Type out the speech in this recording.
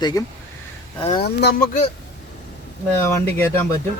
നമുക്ക് വണ്ടി കയറ്റാൻ പറ്റും.